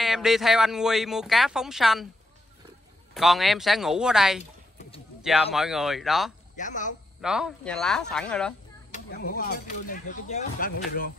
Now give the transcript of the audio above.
Em đi theo anh Huy mua cá phóng sanh. Còn em sẽ ngủ ở đây chờ mọi người đó. Dám không? Đó, nhà lá sẵn rồi đó. Dám ngủ không? Ngủ được luôn.